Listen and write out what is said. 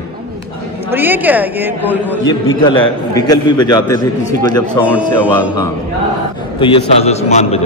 और ये क्या है, ये गोल गोल? ये बिगल है, बिगल भी बजाते थे किसी को जब साउंड से आवाज़, हाँ, तो ये साज सामान बजा।